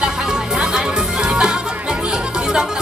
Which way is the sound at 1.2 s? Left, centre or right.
Right.